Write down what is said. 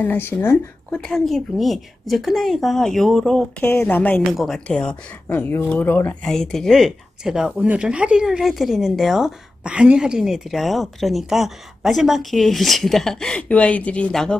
하시는 꽃향기 분이 이제 큰아이가 요렇게 남아있는 것 같아요. 요런 아이들을 제가 오늘은 할인을 해드리는데요. 많이 할인해드려요. 그러니까 마지막 기회입니다. 요 아이들이 나가고.